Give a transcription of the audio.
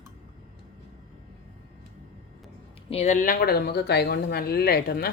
ഇനി ഇതെല്ലാം കൂടെ നമുക്ക് കൈകൊണ്ട് നല്ലതായിട്ടൊന്ന്